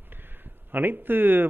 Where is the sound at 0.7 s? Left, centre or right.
Right.